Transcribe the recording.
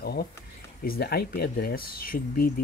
Off is the IP address should be the